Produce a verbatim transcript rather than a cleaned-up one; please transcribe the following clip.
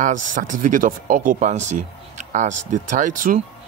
Has certificate of occupancy, as the title.